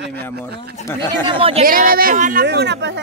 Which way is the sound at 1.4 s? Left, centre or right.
Right.